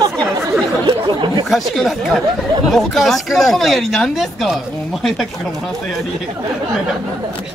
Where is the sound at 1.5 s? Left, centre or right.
Centre.